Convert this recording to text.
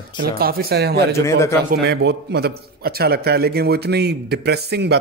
मतलब काफी सारे हमारे जुनैद अकरम को मैं बहुत मतलब अच्छा लगता है, लेकिन वो इतनी डिप्रेसिंग।